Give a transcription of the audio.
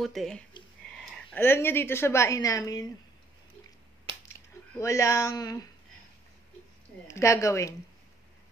Alam niyo dito sa bahay namin, walang gagawin.